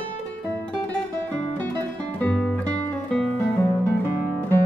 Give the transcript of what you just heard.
(no speech)